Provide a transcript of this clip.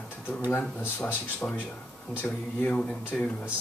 To the relentless flash exposure until you yield into a